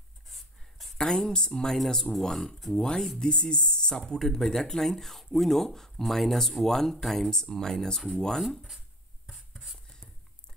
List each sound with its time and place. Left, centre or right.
0.3 s a sound: centre
1.1 s speech: centre
3.9 s speech: centre
8.4 s speech: centre
9.5 s writing: centre